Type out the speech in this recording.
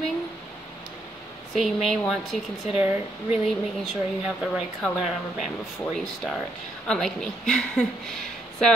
So you may want to consider really making sure you have the right color rubber band before you start, unlike me. So.